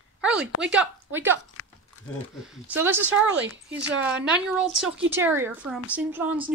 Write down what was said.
Harley, wake up, wake up. So this is Harley. He's a 9-year-old Silky Terrier from St. John's, New